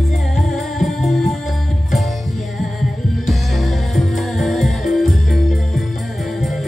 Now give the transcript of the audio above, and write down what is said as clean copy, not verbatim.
Ya Imam.